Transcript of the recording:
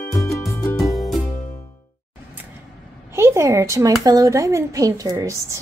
Hey there to my fellow diamond painters.